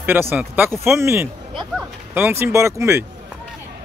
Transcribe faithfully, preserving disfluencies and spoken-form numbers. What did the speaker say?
Feira Santa. Tá com fome, menino? Eu tô. Então vamos embora comer.